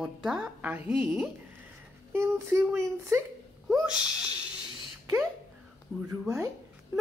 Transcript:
বতাহ আহি ইঞ্চি উইঞ্চিক হুচকে উৰুৱাই।